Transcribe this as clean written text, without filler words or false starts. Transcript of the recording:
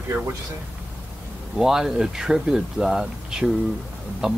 Here, what'd you say? Why attribute that to the